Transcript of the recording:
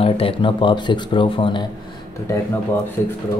हमारा techno pop 6 pro phone है। तो techno pop 6 pro.